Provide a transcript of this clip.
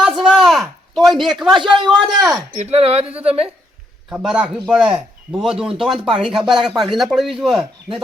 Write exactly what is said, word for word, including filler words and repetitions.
વાંચવા તો મેકવા છે યુવાને. એટલે રવા દીધું તમે. ખબર રાખવી પડે. બુવો ધૂણતો હોય ને તો પાઘડી ખબર રાખે, પાઘડી ના પડવી જોઈએ નહીં.